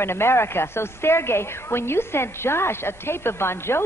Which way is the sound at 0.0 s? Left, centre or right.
Left.